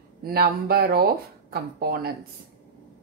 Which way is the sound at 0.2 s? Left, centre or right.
Right.